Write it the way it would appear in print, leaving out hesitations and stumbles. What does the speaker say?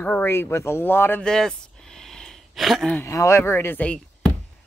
Hurry with a lot of this. However, it is a